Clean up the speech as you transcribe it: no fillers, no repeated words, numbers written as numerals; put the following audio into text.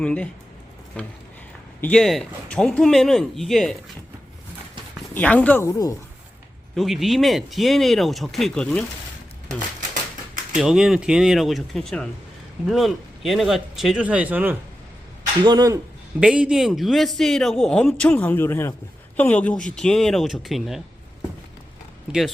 인데 이게 정품에는 이게 양각으로 여기 림에 DNA라고 적혀 있거든요. 여기에는 DNA라고 적혀 있진 않아요. 물론 얘네가 제조사에서는 이거는 Made in USA라고 엄청 강조를 해놨고요. 형, 여기 혹시 DNA라고 적혀 있나요? 이게.